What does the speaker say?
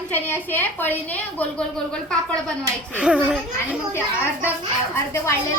चमच्याने असे पळीने गोल गोल गोल गोल पापड बनवायचे आणि मग ते अर्ध अर्धे वाळलेले.